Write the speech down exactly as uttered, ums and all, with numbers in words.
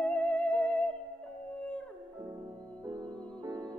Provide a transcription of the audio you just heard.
(no speech)